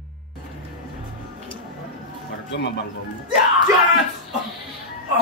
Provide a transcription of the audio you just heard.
Menurut gua sama Bang Bom.